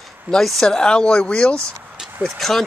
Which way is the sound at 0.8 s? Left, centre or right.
Centre.